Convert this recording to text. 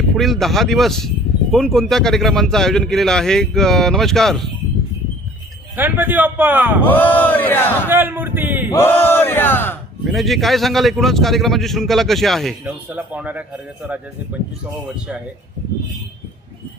पुढील 10 दिवस कोणकोणत्या कार्यक्रमांचं आयोजन केलेलं आहे? नमस्कार. गणपती बाप्पा, मंगल मूर्ती. विनयजी, काय सांगाल, एकूणच कार्यक्रमाची शृंखला कशी आहे? नवसाला पावणाऱ्या खारघरचा राजाचे 25वं वर्ष आहे.